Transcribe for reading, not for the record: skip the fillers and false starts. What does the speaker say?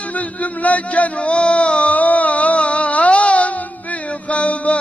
Müslümleken on bir.